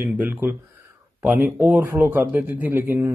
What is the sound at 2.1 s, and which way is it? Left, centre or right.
Speech, right.